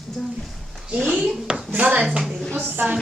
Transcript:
І 12-й. Останній.